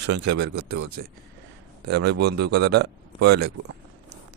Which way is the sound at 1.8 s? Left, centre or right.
Right.